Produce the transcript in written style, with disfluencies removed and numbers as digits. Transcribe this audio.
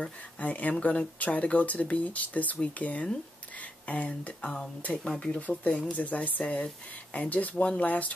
I am going to try to go to the beach this weekend and take my beautiful things, as I said, and just one last